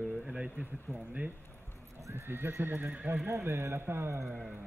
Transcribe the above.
Elle a été cette fois emmenée. C'est exactement le même croisement, mais elle n'a pas.